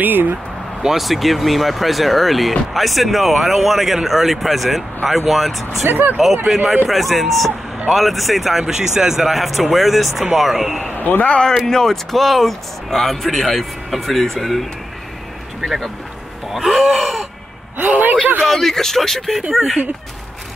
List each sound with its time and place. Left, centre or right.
0.0 s speech: right
0.8 s speech: centre
5.9 s speech: right
6.3 s speech: centre
10.9 s a man's voice: left
11.4 s speech: centre
16.5 s a sound: centre
17.8 s speech: right
18.4 s speech: centre